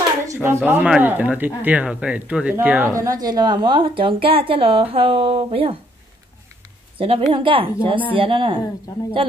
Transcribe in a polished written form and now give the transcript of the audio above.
Sau đó mà gì cho nó tiếp theo cái chua tiếp theo. Cho nó chỉ là mà chọn cá cho là hâu bây giờ. Cho nó bây giờ cá, cho xía nó nè. Cho.